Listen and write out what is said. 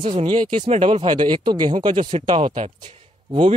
से सुनिए कि इसमें डबल फायदा है। एक तो गेहूं का जो सिट्टा होता है वो भी।